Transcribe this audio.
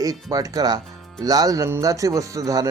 एक पाठ करा. लाल रंगाचे वस्त्र धारण.